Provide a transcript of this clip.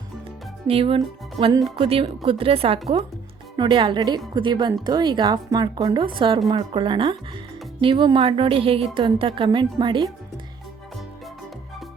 ನೀವು ಒಂದು ಕುದಿ ಕುದ್ರೆ ಸಾಕು. ನೋಡಿ, ಆಲ್ರೆಡಿ ಕುದಿ ಬಂತು. ಈಗ ಆಫ್ ಮಾಡಿಕೊಂಡು ಸರ್ವ್ ಮಾಡ್ಕೊಳ್ಳೋಣ. ನೀವು ಮಾಡಿ ನೋಡಿ, ಹೇಗಿತ್ತು ಅಂತ ಕಮೆಂಟ್ ಮಾಡಿ.